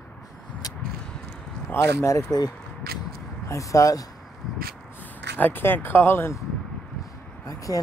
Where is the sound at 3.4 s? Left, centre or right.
Left.